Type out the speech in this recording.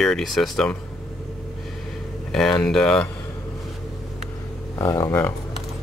Security system, and I don't know.